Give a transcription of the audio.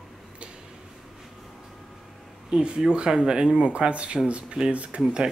If you have any more questions, please contact.